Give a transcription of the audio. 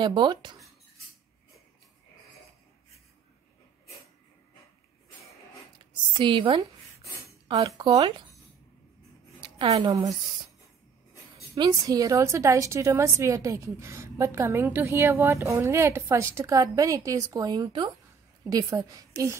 About C1 are called anomers. Means here also diastereomers we are taking, but coming to here what, only at first carbon it is going to differ.